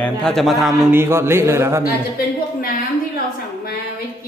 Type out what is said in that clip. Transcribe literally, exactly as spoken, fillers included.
ถ้าจะมาทำตรงนี้ก็เละเลยแล้วครับ อาจจะเป็นพวกน้ำที่เราสั่งมาไว้